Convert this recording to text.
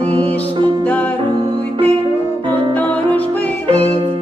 Книжку даруйте, подорож беріть.